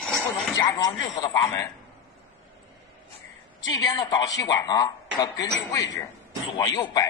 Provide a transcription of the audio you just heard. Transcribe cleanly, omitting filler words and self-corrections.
不能加装任何的阀门。这边的导气管呢，可根据位置左右摆。